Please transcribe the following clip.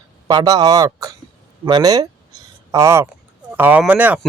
পাডা আওয়াক মানে আওয়াক, আওয়া মানে আপনি।